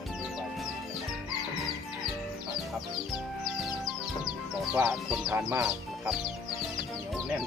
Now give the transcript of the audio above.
ดีไว้นะครับ ครับ บอกว่าทนทานมากนะครับ เหนียวแน่น